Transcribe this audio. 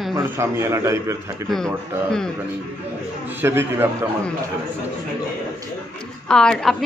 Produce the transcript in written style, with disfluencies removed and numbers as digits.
মানে সামিয়ানা টাইপের থাকে ডেকোরটা একটুখানি, সেদিকে ব্যাপারটা আমার। আর আপনি?